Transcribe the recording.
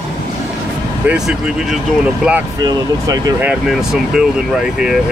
Basically, we're just doing a block fill. It looks like they're adding in some building right here.